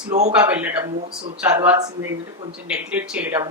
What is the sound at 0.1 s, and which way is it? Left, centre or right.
Speech, centre.